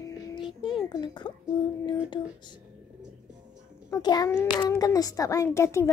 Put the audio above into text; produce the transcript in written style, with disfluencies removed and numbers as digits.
I think I'm gonna cook noodles. Okay, I'm gonna stop. I'm getting